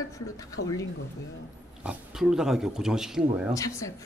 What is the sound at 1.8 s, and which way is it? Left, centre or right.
Speech, centre.